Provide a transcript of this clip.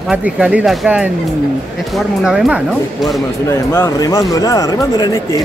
Mati Jalil acá en Expo Armas una vez más, ¿no? Expo Armas una vez más, remándola en este